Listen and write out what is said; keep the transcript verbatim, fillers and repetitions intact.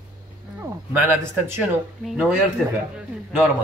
معنى distant شنو؟ انه يرتفع. Normal.